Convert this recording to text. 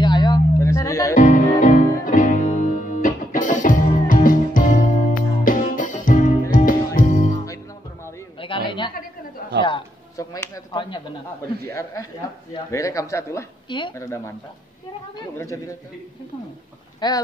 Ya, ayo. Beres deui, ayo. Balik nya. Ya. Sok mic na tuh. Oh, nya benar. Ah, bari GR ah. Siap, siap. Bere kam satu lah. Iya. Rada mantap. Lu urang jadi rekam.